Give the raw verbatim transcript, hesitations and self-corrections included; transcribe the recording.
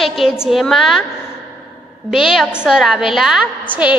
કે જેમાં બે અક્ષર આવેલા છે.